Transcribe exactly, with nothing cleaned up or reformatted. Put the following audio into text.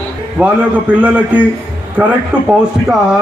వాళ్ళ యొక్క పిల్లలకి కరెక్ట్ పౌష్టిక ఆహారం.